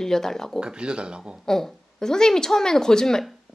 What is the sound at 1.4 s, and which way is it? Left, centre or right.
Speech, centre.